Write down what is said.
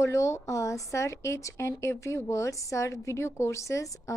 Follow sir each and every word, sir video courses.